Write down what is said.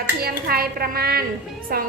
เทียมไทยประมาณ